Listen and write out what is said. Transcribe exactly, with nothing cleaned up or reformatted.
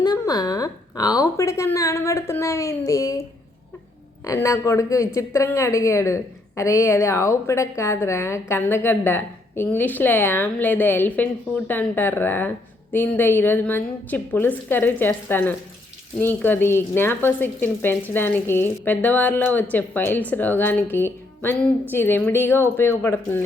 ఏందమ్మా ఆవు పిడక నానబెడుతున్నావేంది అని నా కొడుకు విచిత్రంగా అడిగాడు. అరే అది ఆవు పిడక కాదురా, కందగడ్డ. ఇంగ్లీష్లో యామ్ లేదా ఎలిఫెంట్ ఫుట్ అంటారా. దీంతో ఈరోజు మంచి పులుసు కర్రీ చేస్తాను. నీకు అది జ్ఞాపకశక్తిని పెంచడానికి, పెద్దవారిలో వచ్చే పైల్స్ రోగానికి మంచి రెమెడీగా ఉపయోగపడుతుంది.